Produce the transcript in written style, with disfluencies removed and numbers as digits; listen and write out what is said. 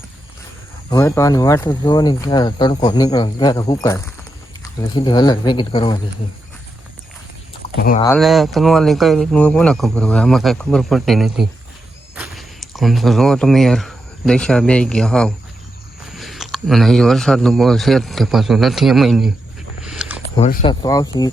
હવે તો આની વાટ જ જોવાની, ક્યારે તડકો નીકળે, ક્યારે સુકાય, એટલે સીધી હલર ભેગી જ કરવાની છે. હવે હાલે કનવાલી કઈ રીતનું હોય કોને ખબર હોય, આમાં કાંઈ ખબર પડતી નથી. આમ તો જુઓ તમે યાર, દશા બે ગયા હાવ. અને હજી વરસાદનું બળ છે જ તે પાછું નથી એમાંય નહીં. વરસાદ તો આવશે.